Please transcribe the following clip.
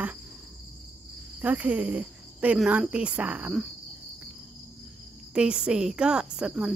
ก็คือตื่นนอนตี 3 ตี 4ก็สวดมนต์